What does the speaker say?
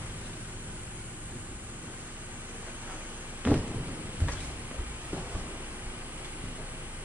(no speech)